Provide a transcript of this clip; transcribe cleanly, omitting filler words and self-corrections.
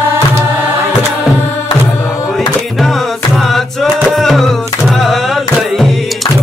होइन साँचो।